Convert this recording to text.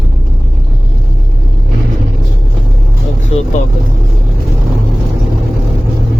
Так що так от.